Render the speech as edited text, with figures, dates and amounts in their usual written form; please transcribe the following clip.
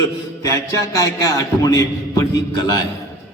त्याच्या काय काय आठवणी, पण ही कला आहे.